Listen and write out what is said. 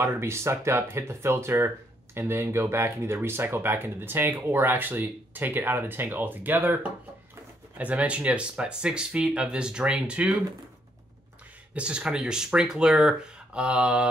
To be sucked up, hit the filter, and then go back and either recycle back into the tank or actually take it out of the tank altogether. As I mentioned, you have about 6 feet of this drain tube. This is kind of your sprinkler.